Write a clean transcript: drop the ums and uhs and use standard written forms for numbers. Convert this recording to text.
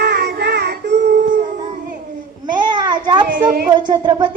मैं आज आप सबको छत्रपति।